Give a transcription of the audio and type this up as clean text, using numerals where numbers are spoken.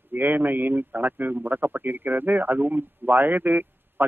ஏஎன்ஐயின் கணக்கு முடக்கப்பட்டிருக்கிறது. அதுவும் வயது